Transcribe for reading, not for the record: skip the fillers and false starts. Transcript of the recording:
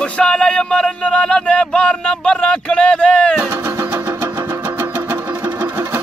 خوشاله یم راله دی بار نمبر راکړی دی.